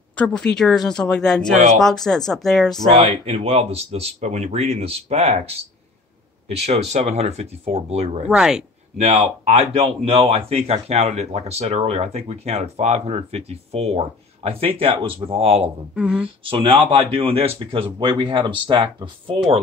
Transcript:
Triple features and stuff like that. And his box sets up there. So. Right. And well, when you're reading the specs, it shows 754 Blu-rays. Right. Now, I don't know. I think I counted it, like I said earlier, I think we counted 554. I think that was with all of them. Mm-hmm. So now by doing this, because of the way we had them stacked before,